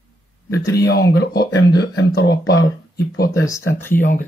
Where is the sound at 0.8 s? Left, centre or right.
Left.